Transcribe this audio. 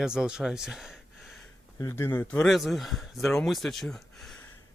Я залишаюся людиною тверезою, здравомислячою.